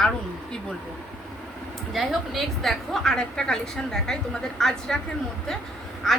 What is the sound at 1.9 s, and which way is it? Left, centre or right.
A woman's voice, centre.